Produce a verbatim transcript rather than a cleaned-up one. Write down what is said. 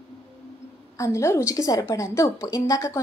అందులో రుచికి సరిపడంత ఉప్పు, ఇందాక.